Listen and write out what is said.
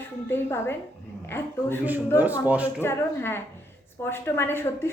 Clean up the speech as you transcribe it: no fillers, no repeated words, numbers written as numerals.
শুনতেই পাবেন, এত সুন্দর মন্ত্রোচ্চারণ। হ্যাঁ, স্পষ্ট, মানে সত্যি।